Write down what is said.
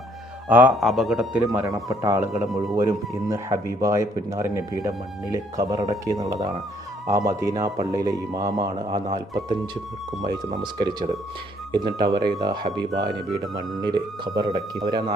ആ അപകടത്തിൽ മരണപ്പെട്ട ആളുകളെ മുഴുവനും ഇന്ന് ഹബീബായ പുന്നാര നബിയുടെ മണ്ണിൽ ഖബറടക്കി എന്നുള്ളതാണ്. ആ മദീന പള്ളിയിലെ ഇമാമാണ് ആ 45 പേർക്കും മയ്യിത്ത് നമസ്കരിച്ചത്. എന്നിട്ട് അവരെ ഇതാ ഹബീബായ നബിയുടെ മണ്ണിൽ ഖബറടക്കി. അവരാ.